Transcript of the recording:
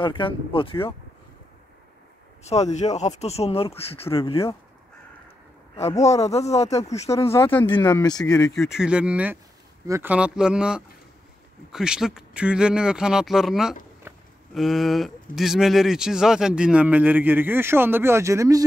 Erken batıyor. Sadece hafta sonları kuş uçurabiliyor. Bu arada zaten kuşların zaten dinlenmesi gerekiyor. Tüylerini ve kanatlarını, kışlık tüylerini ve kanatlarını dizmeleri için zaten dinlenmeleri gerekiyor. Şu anda bir acelemiz